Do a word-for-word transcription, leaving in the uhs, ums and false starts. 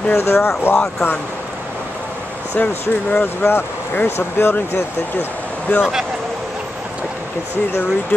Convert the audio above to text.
Near their art walk on seventh Street and Roosevelt. Here's some buildings that they just built. Like you can see they're redoing.